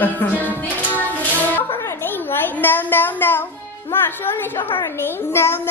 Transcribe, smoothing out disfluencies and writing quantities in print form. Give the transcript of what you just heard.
Show her her name, right? No, no, no. Ma, should I show her her name? No,